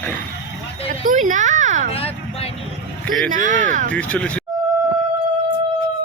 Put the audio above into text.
তুই না, তুই খেয়েছে না। 30-40।